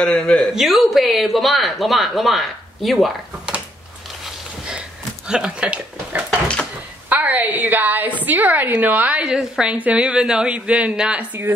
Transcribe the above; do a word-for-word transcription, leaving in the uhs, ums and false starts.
Better than bad. You, babe, Lamont, Lamont, Lamont, you are. All right, you guys, you already know I just pranked him, even though he did not see this.